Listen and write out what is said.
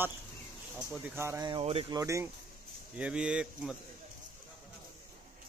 आपको दिखा रहे हैं और एक लोडिंग, ये भी एक।